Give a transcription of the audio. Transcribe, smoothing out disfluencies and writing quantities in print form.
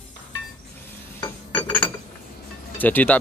Jadi tak